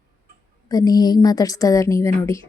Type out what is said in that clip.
ಬನ್ನಿ, ಹೇಗೆ ಮಾತಾಡಿಸ್ತಾ ಇದ್ದಾರೆ ನೀವೇ ನೋಡಿ.